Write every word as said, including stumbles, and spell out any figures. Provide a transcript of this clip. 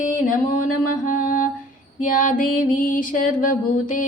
నమో నమః. యా దేవీ సర్వభూతే.